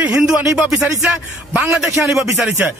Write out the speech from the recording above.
হিন্দু আনিব বিচাৰিছে, বাংলাদেশী আনিব বিচাৰিছে।